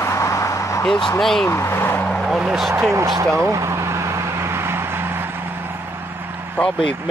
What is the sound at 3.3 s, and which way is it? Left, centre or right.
Vehicle, right.